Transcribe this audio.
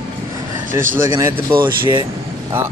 Just looking at the bullshit.